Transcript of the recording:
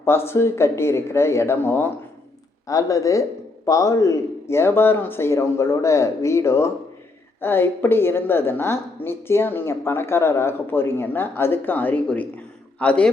பசு கட்டியிருக்கிற இடமோ அல்லது பால் வியாபாரம் செய்கிறவங்களோட வீடோ இப்படி இருந்ததுன்னா நிச்சயம் நீங்கள் பணக்காரராக போகிறீங்கன்னா அதுக்கும் அறிகுறி. அதே.